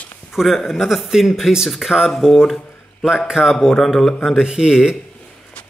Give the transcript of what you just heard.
Put another thin piece of cardboard, black cardboard under here.